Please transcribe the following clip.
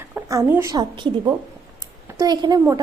কারণ আমিও সাক্ষী দিব। তো এখানে।